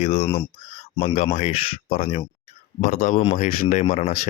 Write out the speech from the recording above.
ചെയ്തതെന്നും മങ്ക മഹേഷ് പറഞ്ഞു. ഭർത്താവ് മഹേഷിന്റെ മരണശേഷം.